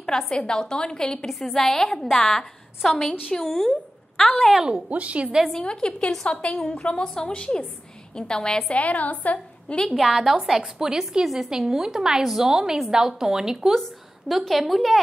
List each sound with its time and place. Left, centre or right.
0.3 s a woman's voice: centre
1.4 s a woman's voice: centre
4.8 s a woman's voice: right
5.5 s a woman's voice: left
8.7 s a woman's voice: left
9.8 s a woman's voice: centre
14.5 s a woman's voice: centre